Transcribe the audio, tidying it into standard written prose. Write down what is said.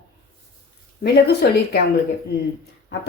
மிளகு சொல்லியிருக்கேன் உங்களுக்கு. அப்புறம்.